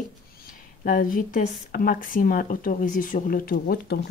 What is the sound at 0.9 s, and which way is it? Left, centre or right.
Speech, left.